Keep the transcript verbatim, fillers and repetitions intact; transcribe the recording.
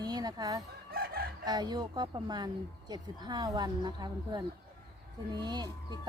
นี้นะคะ อายุก็ประมาณ เจ็ดสิบห้า วันนะคะเพื่อนๆ ทีนี้พี่